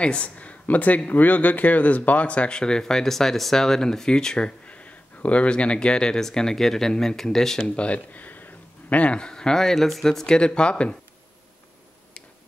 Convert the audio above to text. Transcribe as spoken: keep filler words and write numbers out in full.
Nice. I'm gonna take real good care of this box actually. If I decide to sell it in the future, whoever's gonna get it is gonna get it in mint condition. But man, all right, let's let's get it popping.